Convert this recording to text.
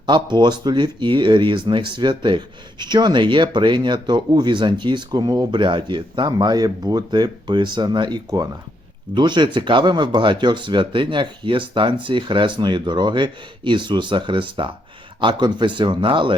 Апостолів і різних святих, що не є прийнято у візантійському обряді, там має бути писана ікона. Дуже цікавими в багатьох святинях є станції Хресної дороги Ісуса Христа, а конфесіонали.